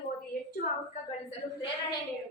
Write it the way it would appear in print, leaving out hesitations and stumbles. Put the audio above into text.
ಓದಿ ಹೆಚ್ಚು ಅಂಕ ಗಳಿಸಲು ಪ್ರೇರಣೆ ನೀಡುವುದು.